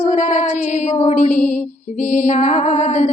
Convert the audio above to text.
सुराची गोडी वीणावादन.